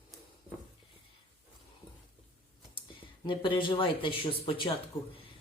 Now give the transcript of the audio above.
Не переживайте, що спочатку.